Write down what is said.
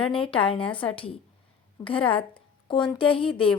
भांडणे टाळण्यासाठी घरात कोणत्याही देव.